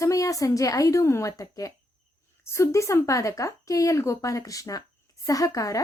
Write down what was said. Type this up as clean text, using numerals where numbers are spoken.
ಸಮಯ ಸಂಜೆ 5:30ಕ್ಕೆ. ಸುದ್ದಿ ಸಂಪಾದಕ ಕೆಎಲ್ ಗೋಪಾಲಕೃಷ್ಣ. ಸಹಕಾರ.